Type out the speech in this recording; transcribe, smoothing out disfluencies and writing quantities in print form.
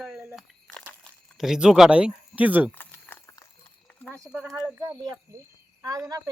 तर ही जुगाड आहे तिचं. अशी बघा हळद झाली आपली. अजून आपल्या.